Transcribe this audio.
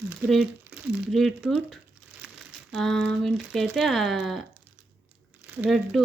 Beetroot వీటికైతే red.